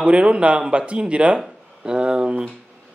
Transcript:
Rero mbatindira.